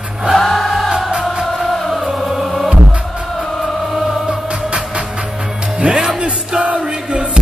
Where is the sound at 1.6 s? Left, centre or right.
Centre.